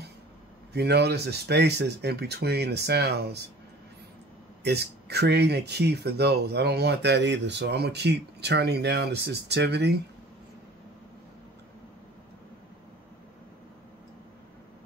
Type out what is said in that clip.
If you notice the spaces in between the sounds, it's creating a key for those. I don't want that either. So I'm going to keep turning down the sensitivity.